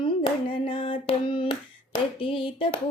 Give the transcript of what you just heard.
గణనాథం. ప్రతీత.